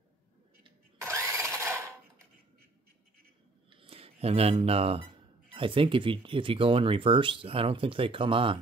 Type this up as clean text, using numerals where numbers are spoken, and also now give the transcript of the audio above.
And then I think if you go in reverse, I don't think they come on.